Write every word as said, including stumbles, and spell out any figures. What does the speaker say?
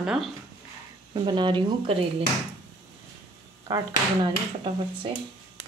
ना मैं बना रही हूँ करेले, काट कर बना रही हूँ फटाफट से।